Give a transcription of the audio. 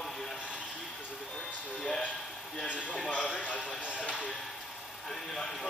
You actually keep because of the grips. Yeah, there's one where I was like stuck in, and then you're like.